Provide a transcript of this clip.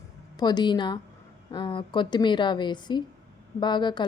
పుదీనా, కొత్తిమీర వేసి బాగా.